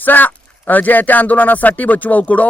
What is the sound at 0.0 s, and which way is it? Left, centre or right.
Speech, left.